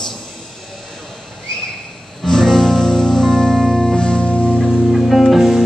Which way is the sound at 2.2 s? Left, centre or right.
Centre.